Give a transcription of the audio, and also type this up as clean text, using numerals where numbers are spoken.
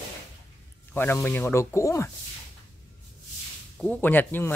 Gọi là mình có đồ cũ mà. Cũ của Nhật nhưng mà.